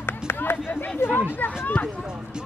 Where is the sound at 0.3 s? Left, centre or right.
Left.